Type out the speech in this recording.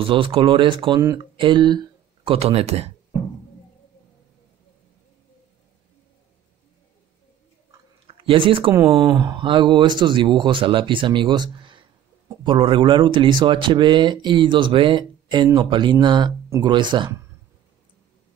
Dos colores con el cotonete. Y así es como hago estos dibujos a lápiz, amigos. Por lo regular utilizo HB y 2B en nopalina gruesa.